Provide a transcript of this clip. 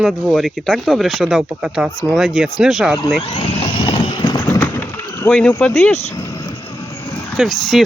На дворик. І так добре, що дав покататися. Молодець, не жадний. Ой, не впадиш? Це всі.